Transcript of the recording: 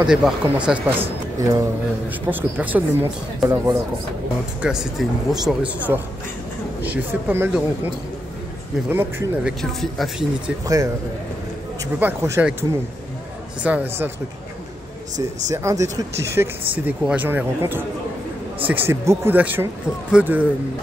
Des bars, comment ça se passe. Et je pense que personne ne le montre. Voilà, voilà quoi. En tout cas, c'était une grosse soirée ce soir. J'ai fait pas mal de rencontres, mais vraiment qu'une avec affinité. Après, tu peux pas accrocher avec tout le monde. C'est ça le truc. C'est un des trucs qui fait que c'est décourageant les rencontres. C'est que c'est beaucoup d'actions pour peu de.